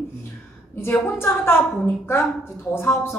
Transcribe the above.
이제 혼자 하다 보니까 이제 더 사업성.